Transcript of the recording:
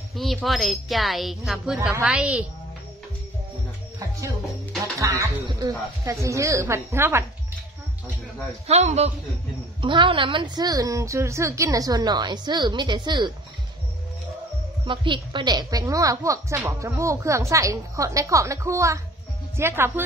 ມີພໍໄດ້ຈ່າຍຄ່າຟືນຄ່າໄຟ. ຜັດຊື້ຜັດຂາດ. ຜັດຊິຊື້ ຜັດເຮົາຜັດ ເຮົາບໍ່ ເຮົານະມັນຊື້ກິນນະສ່ວນໜ້ອຍ ຊື້ມີແຕ່ຊື້ໝາກພິກ ປາແດກ ແປ້ງນົວ ພວກສະບອກສະບູ ເຄື່ອງໃຊ້ໃນຄອບໃນຄົວ ເສຍຄ່າຟື